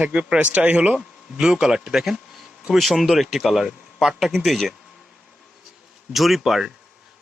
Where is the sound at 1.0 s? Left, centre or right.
Centre.